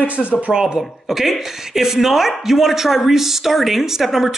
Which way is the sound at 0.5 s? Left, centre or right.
Right.